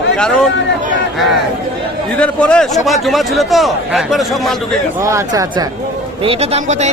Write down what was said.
কারণ ঈদের পরে সবার জমা ছিল তো, একবারে সব মাল ঢুকে গেছে। ও আচ্ছা আচ্ছা, তো এটার দাম কত?